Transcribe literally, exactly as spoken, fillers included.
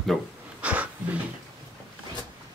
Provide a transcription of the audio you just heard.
No.